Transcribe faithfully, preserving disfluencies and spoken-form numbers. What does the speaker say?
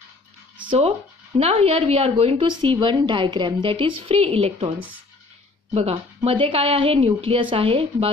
So now here we are going to see one diagram, that is free electrons. बघा, मध्ये काय आहे? Nucleus आहे.